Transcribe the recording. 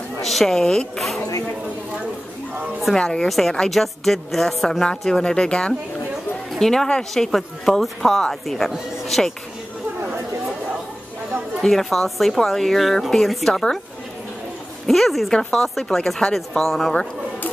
Shake. What's the matter? You're saying, I just did this. I'm not doing it again. You know how to shake with both paws even. Shake. You gonna fall asleep while you're being stubborn? He is. He's gonna fall asleep like his head is falling over.